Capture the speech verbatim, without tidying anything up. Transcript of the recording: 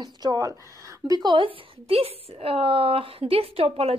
Because this uh, this topology.